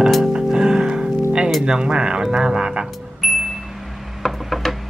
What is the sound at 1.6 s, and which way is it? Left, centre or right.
Speech, centre.